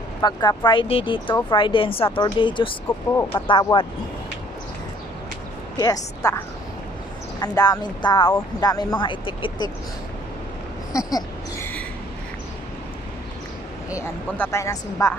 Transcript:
Pagka Friday dito, Friday and Saturday, Diyos ko po, patawad. Fiesta. Ang daming tao, ang daming mga itik-itik. Ayan, punta tayo ng simbahan.